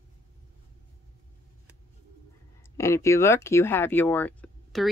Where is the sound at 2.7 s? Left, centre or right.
Centre.